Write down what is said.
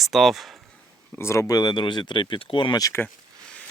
Став, зробили, друзі, три підкормочки.